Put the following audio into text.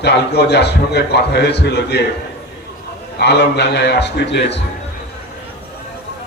কালকেও যার সঙ্গে কথা হয়েছিল যে আলমডাঙ্গায় আসতে চেয়েছি।